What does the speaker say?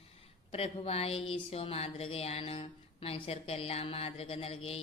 പ്രഭുവായ ഈശോ മാതൃകയാണ്. മനുഷ്യർക്കെല്ലാം മാതൃക നൽകിയ.